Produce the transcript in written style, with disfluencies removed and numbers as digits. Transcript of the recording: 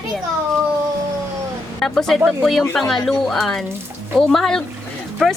Yan. Tapos ito po yung pangaluan. Oh, mahal. First.